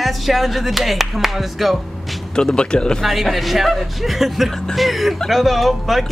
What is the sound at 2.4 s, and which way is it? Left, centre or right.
Speech, left.